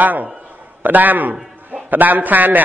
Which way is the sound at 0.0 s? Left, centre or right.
Right.